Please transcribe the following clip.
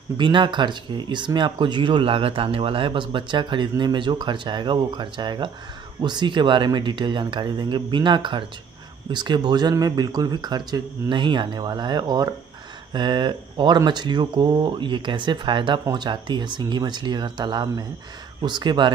बिना खर्च के। इसमें आपको जीरो लागत आने वाला है, बस बच्चा खरीदने में जो खर्च आएगा वो खर्च आएगा, उसी के बारे में डिटेल जानकारी देंगे। बिना खर्च, इसके भोजन में बिल्कुल भी खर्च नहीं आने वाला है। और मछलियों को ये कैसे फ़ायदा पहुंचाती है सिंघी मछली अगर तालाब में है, उसके बारे।